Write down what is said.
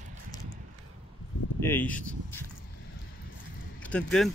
E é isto. Portanto, grande